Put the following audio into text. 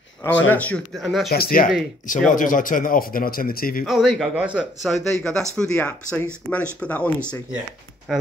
Oh, so and that's your TV. App. So what I do is I turn that off and then I turn the TV. Oh, there you go, guys. Look, so there you go. That's through the app. So he's managed to put that on, you see. Yeah. And